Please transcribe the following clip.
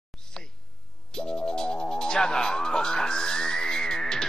Jaga Podcast.